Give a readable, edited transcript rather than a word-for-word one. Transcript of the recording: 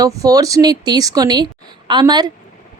ఫోర్స్ని తీసుకొని అమర్.